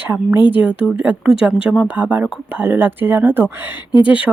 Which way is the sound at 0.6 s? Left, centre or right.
Centre.